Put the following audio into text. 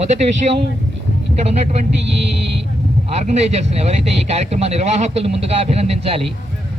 మొదటి విషయం, ఇక్కడ ఉన్నటువంటి ఈ ఆర్గనైజర్స్ని ఎవరైతే ఈ కార్యక్రమ నిర్వాహకులను ముందుగా అభినందించాలి.